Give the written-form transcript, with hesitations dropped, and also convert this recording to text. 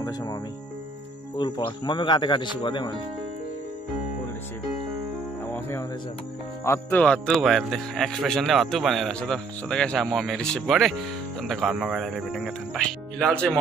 आउँदैछ मम्मी फुल पावर। मम्मीको हाते रिसिभ गर्दै मैले फुल रिसिभ। अब मम्मी आउँदैछ, हत्तु हत्तु भएर एक्सप्रेसन नै हत्तु बनाएर छ त। सो त गाइस, अब मम्मी रिसिभ गरेँ, अन्त घरमा गएर अहिले भेटौँ त। बाई। फिलहाल चाहिँ।